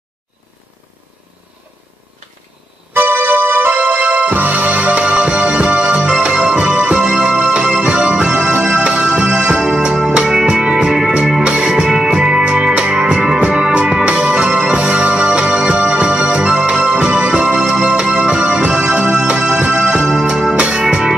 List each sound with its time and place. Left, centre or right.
2.9 s music: right
10.9 s music: centre